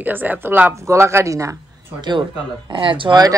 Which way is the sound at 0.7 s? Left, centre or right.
Right.